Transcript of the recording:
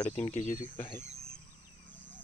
3.5 kg का है।